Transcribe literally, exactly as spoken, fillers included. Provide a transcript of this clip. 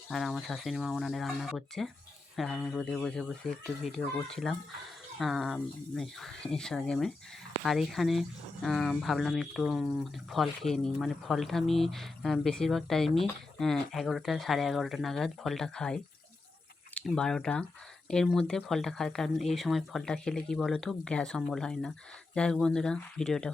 আর আমার শাশুড়ি মা উনানে রান্না করছে, আর আমি রোদে বসে বসে একটু ভিডিও করছিলাম ইনস্টাগ্রামে। আর এখানে ভাবলাম একটু ফল খেয়ে নিই, মানে ফলটা আমি বেশিরভাগ টাইমই এগারোটা সাড়ে এগারোটা নাগাদ ফলটা খাই, বারোটা এর মধ্যে ফলটা খাই, কারণ এই সময় ফলটা খেলে কী বলো তো গ্যাস অম্বল হয় না। যাই হোক বন্ধুরা, ভিডিওটা।